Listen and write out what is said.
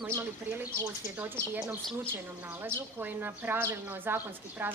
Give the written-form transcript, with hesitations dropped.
Imali priliku svjedočiti jednom slučajnom nalazu koji na pravilno, zakonski pravilno.